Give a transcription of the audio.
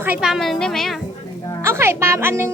ไข่ปลาอันนึงได้ไหมอ่ะ เอาไข่ปลาอันนึง